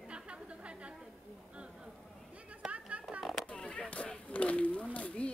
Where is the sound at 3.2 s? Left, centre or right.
Centre.